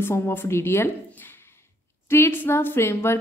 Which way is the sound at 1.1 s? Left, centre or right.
Left.